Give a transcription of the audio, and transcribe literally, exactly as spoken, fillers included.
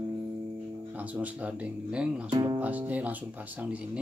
Langsung sliding, langsung lepas, eh langsung pasang di sini.